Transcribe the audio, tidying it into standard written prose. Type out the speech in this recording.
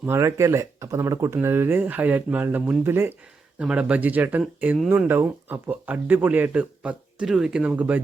മഴയ്ക്കല്ലേ? അപ്പോൾ നമ്മുടെ കുട്ടനല്ലൂർ ഹൈലൈറ്റ് മാളിന്റെ മുൻപിൽ നമ്മുടെ ബജ്ജി ചേട്ടൻ എന്നുണ്ടാവും. അപ്പോൾ അടിപൊളിയായിട്ട് 10 രൂപയ്ക്ക് നമുക്ക് ബജ്ജി.